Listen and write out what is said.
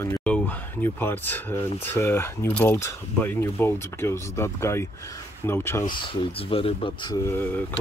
New parts and new bolt, buy new bolt, because that guy, no chance, it's very bad.